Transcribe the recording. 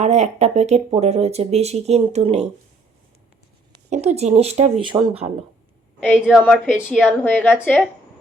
আর একটা প্যাকেট পড়ে রয়েছে, বেশি কিন্তু নেই, কিন্তু জিনিসটা ভীষণ ভালো। এই যে আমার ফেসিয়াল হয়ে গেছে।